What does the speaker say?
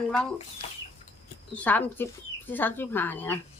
บาง30ที่35นี่นะ